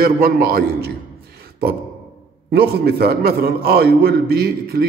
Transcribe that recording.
Verb 1 مع ing. طب ناخذ مثال، مثلا I will be.